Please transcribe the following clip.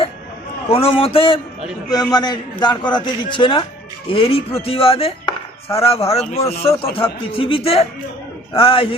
কোনো মতে মানে দাঁড় করাতে দিচ্ছে না। এরই প্রতিবাদে সারা ভারতবর্ষ তথা পৃথিবীতে।